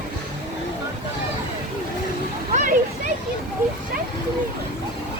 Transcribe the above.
Bro, he's shaking. He's shaking.